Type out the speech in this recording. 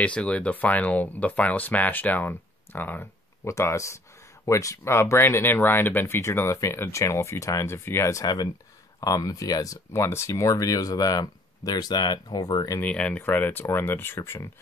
Basically the final Smashdown with us, which Brandon and Ryan have been featured on the channel a few times. If you guys haven't, if you guys want to see more videos of that, there's that over in the end credits or in the description.